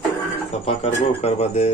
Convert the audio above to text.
सफा करबो, ओकर बाद।